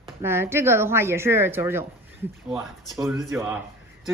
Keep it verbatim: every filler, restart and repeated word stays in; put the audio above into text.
来，这个的话也是九十九。哇，九十九啊！这。